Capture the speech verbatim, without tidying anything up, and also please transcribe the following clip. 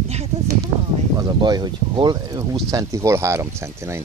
De hát az a baj. Az a baj, hogy hol húsz centi, hol három centi. Na, én.